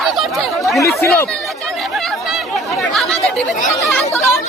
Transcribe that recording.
Police ছিল। আমাদের ডিভিশনের আন্দোলন।